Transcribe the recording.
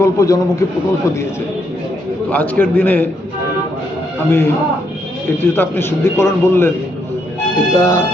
প্রকল্প, জনমুখী প্রকল্প দিয়েছে। তো আজকের দিনে আমি এটি যেটা আপনি শুদ্ধিকরণ বললেন, এটা।